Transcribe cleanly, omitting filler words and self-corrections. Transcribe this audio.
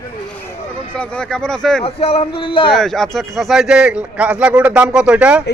ওয়ালাইকুম সালাম চাচা, কেমন আছেন? আছি আলহামদুলিল্লাহ। বেশ, আচ্ছা চাচা, এই যে কাজলা গরুটার দাম কত এটা?